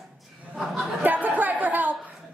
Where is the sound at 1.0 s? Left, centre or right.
Right.